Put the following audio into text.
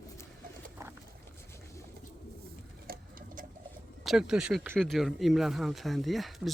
Çok teşekkür ediyorum İmran hanımefendiye.